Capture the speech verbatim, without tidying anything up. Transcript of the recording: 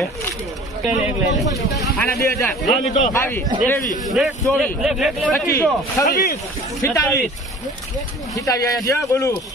આના બે હજાર બાવીસ, ત્રેવીસ, ચોવીસ, પચીસ, છવ્વીસ, સિત્તાવીસ, સિત્તાવીસ. અહીંયા બોલું.